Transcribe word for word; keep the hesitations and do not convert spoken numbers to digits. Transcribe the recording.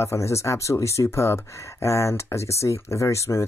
On this is absolutely superb, and as you can see, they're very smooth.